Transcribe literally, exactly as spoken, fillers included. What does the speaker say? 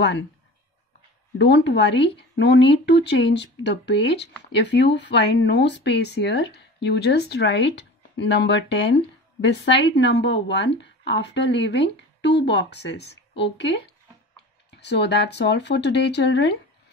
one. Don't worry, no need to change the page. If you find no space here, you just write number ten beside number one after leaving two boxes. Okay? So that's all for today, children.